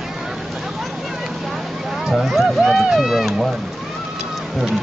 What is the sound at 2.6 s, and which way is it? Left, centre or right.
Speech, centre.